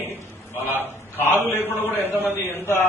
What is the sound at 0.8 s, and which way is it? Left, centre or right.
A man's voice, left.